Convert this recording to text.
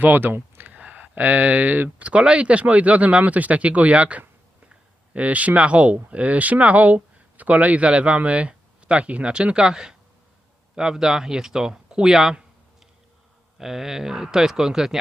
Wodą. Z kolei też, moi drodzy, mamy coś takiego jak chimarrão. Chimarrão z kolei zalewamy w takich naczynkach, prawda? Jest to kuja. To jest konkretnie.